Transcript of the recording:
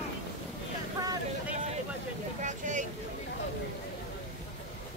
Crouching.